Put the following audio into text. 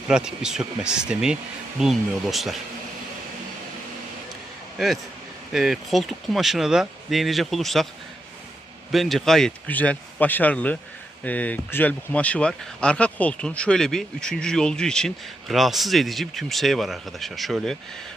Pratik bir sökme sistemi bulunmuyor dostlar. Evet, koltuk kumaşına da değinecek olursak bence gayet güzel, başarılı, güzel bir kumaşı var. Arka koltuğun şöyle bir üçüncü yolcu için rahatsız edici bir tümseği var arkadaşlar. Şöyle.